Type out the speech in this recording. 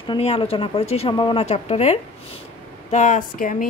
নিয়ে আলোচনা করেছি সম্ভাবনা চ্যাপ্টারের। তা আজকে আমি